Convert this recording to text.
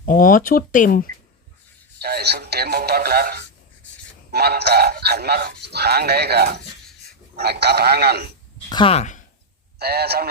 อ๋อ ชุดเต็ม ใช่ ชุดเต็มบ่ปักหลัก มักกะ คันมักหางใดกะให้กลับหางนั้น ค่ะ แต่สำ